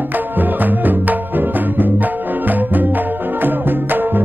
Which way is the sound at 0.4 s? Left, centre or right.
Right.